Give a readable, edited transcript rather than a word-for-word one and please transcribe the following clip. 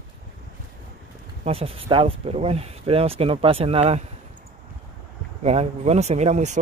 Más asustados, pero bueno, esperemos que no pase nada grave. Bueno, se mira muy solo.